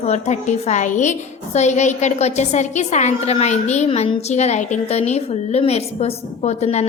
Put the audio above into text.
4:35. So ఇక ఇక్కడికి వచ్చేసరికి సాయంత్రం అయింది. మంచిగా లైటింగ్తోని ఫుల్ మెరిసిపోతుంది.